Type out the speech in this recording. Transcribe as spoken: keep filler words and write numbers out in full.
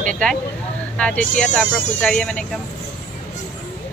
বেটাই। তেতিয়া তাৰ পৰা পূজাৰীয়ে মানে একদম।